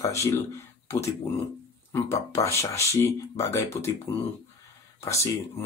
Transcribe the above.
Pataje l pote pou nou. M pap pa chache bagay pote pou nou. Pase.